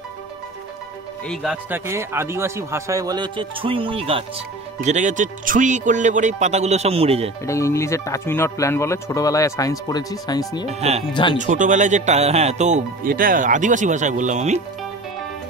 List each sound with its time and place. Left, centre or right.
1.2 s speech: centre; by 7.2 s right
7.4 s speech: centre
10.7 s speech: right